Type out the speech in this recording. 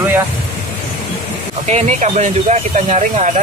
Dulu ya. Oke, ini kabelnya juga kita nyari nggak ada.